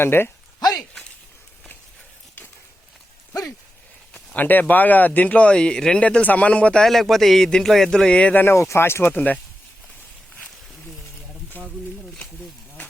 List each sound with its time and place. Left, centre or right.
0.0 s speech: left
4.4 s speech: left
6.8 s a man's voice: centre
8.4 s speech: left
9.1 s speech: left